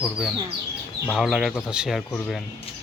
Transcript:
করবেন, হ্যাঁ। ভালো লাগার কথা শেয়ার করবেন।